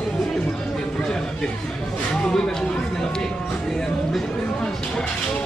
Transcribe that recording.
ってもらって、こちらが出る。上がつないで、レジに関しては。